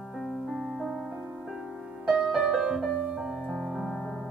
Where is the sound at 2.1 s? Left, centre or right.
Centre.